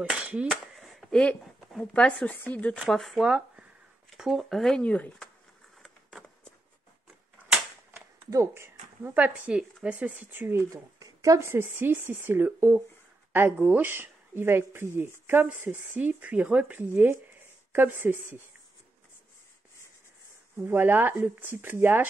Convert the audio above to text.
Washi. Et on passe aussi 2-3 fois pour rainurer. Donc, mon papier va se situer donc comme ceci. Si c'est le haut à gauche, il va être plié comme ceci, puis replié comme ceci. Voilà le petit pliage.